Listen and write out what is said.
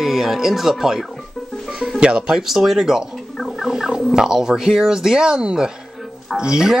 And into the pipe. Yeah, the pipe's the way to go. Now over here is the end! Yeah!